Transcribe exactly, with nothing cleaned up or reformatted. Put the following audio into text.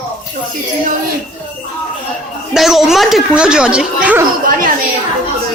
역시 진영이 나 이거 엄마한테 보여줘야지. 많이 하네.